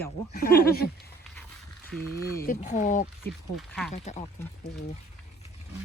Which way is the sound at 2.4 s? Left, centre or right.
Left.